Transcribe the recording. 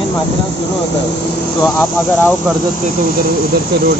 माथेरान शुरू होता है। तो आप अगर आओ कर्जत से तो उधर से रोड।